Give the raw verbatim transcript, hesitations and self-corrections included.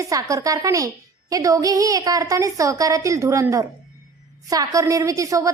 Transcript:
साखर कारखाने हे दोघेही एका अर्थाने सहकारातील धुरंधर. साखर निर्मितीसोबत.